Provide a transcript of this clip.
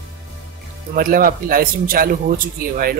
तो मतलब आपकी लाइव स्ट्रीम चालू हो चुकी है भाई।